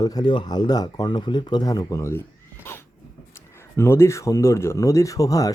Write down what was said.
বোয়ালখালী ও হালদা কর্ণফুলীর প্রধান উপনদী। নদীর সৌন্দর্য। নদীর শোভা।